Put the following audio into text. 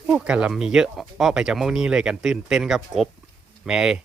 โอ้กันละมีเยอะอ้อไปจากหม้องนี้เลยกันตื่นเต้นกับกบ แม่เอ้ย